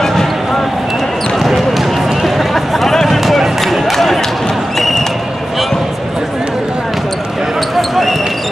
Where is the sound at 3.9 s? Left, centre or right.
Centre.